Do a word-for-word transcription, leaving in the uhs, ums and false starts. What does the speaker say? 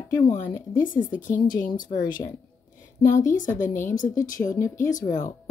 Chapter one, this is the King James Version. Now these are the names of the children of Israel.